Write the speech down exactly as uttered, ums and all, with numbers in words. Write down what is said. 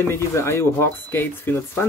Mir diese I O Hawk Skates für nur zwanzig.